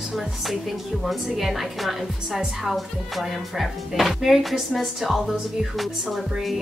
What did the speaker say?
Just want to say thank you once again. I cannot emphasize how thankful I am for everything. Merry Christmas to all those of you who celebrate.